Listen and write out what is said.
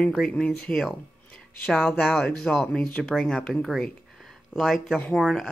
In Greek means heel. Shall thou exalt means to bring up in Greek. Like the horn.